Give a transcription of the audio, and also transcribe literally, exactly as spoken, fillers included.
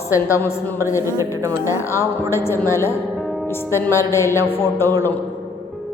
Cent Thomas എന്നും പറഞ്ഞൊരു കെട്ടിടമുണ്ട്. ആ അവിടെ ചെന്നാൽ വിശുദ്ധന്മാരുടെ എല്ലാ ഫോട്ടോകളും.